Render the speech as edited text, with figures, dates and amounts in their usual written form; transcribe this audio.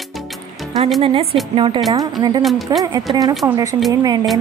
ആദ്യം തന്നെ slip not ഇടാം. എന്നിട്ട് നമുക്ക് എത്രയാണ് ഫൗണ്ടേഷൻ ചെയിൻ വേണ്ടതെന്ന്.